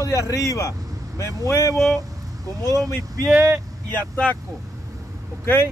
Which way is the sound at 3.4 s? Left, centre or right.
Right.